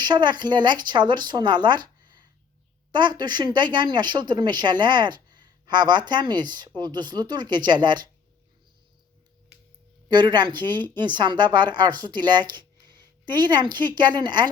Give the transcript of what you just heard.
Coşaraq lələk çalır sonalar, dağ döşündə yamyaşıldır meşələr, hava təmiz, ulduzludur gecələr. Görürəm ki, insanda var arzu dilək. Deyirəm ki, gəlin əl.